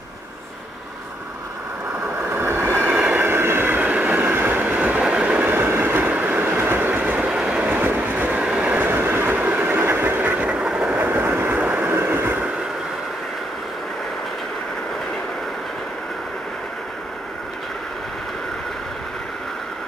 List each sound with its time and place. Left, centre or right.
2.4 s vehicle: right
2.9 s train: centre
3.2 s vehicle: right
3.8 s vehicle: right
4.4 s train: right
5.5 s train: right
7.2 s train: centre
7.7 s vehicle: right
8.4 s train: centre
8.7 s vehicle: right; by 11.0 s centre
11.0 s train: right